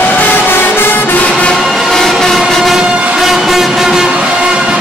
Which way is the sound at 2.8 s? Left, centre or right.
Right.